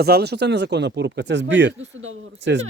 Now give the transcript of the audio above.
Казали, що це незаконна порубка, це збір. Ходить до судового Це розслідування.